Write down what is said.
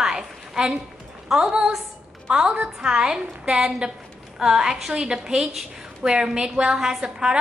And almost all the time, then the actually the page where Madewell has the product.